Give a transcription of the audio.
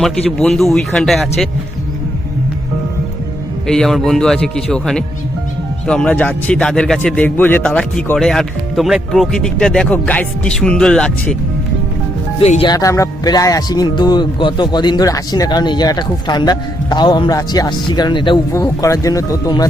আমার কিছু বন্ধু ওইখানটায় আছে, এই আমার বন্ধু আছে কিছু ওখানে। তো আমরা যাচ্ছি তাদের কাছে, দেখবো যে তারা কি করে। আর তোমরা প্রকৃতিটা দেখো গাইস, কি সুন্দর লাগছে। তো এই জায়গাটা আমরা প্রায় আসি, কিন্তু গত কদিন ধরে আসি না, কারণ এই জায়গাটা খুব ঠান্ডা। তাও আমরা আসছি কারণ এটা উপভোগ করার জন্য। তো তোমরা